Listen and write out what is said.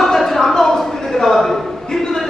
আমরা মুসলিমদেরকে দাওয়াত দিই, হিন্দুদেরকে।